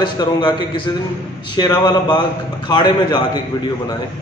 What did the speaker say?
करूंगा कि किसी दिन शेरांवाला बाग अखाड़े में जाके एक वीडियो बनाएं।